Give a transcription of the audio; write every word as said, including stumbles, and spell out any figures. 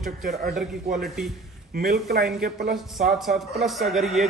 Structure, अडर की quality, milk line के plus साथ साथ प्लस अगर ये।